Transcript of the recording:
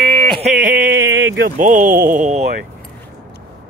Hey, good boy.